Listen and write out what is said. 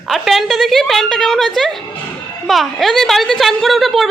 আর প্যান্টটা দেখি, প্যান্টটা কেমন হয়েছে? বাহ, এটা তুই বাড়িতে চান করে উঠে পড়বে।